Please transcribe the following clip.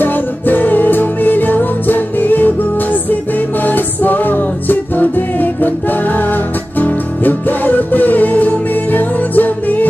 Quero ter 1 milhão de amigos e bem mais forte poder cantar. Eu quero ter 1 milhão de amigos.